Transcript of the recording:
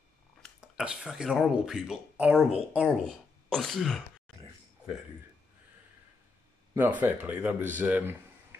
That's fucking horrible, people. Horrible, horrible. Fair dude. No, fair play. That was.